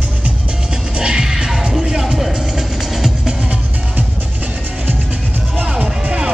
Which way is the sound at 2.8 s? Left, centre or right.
Centre.